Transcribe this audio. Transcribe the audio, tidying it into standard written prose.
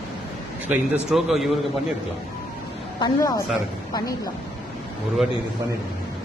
ஆக்சுவலாக இந்த ஸ்ட்ரோக்கை இவருக்கு பண்ணியிருக்கலாம். பண்ணலாம். சார். பண்ணிடலாம். ஒரு வாட்டி இது பண்ணிருக்கலாம்.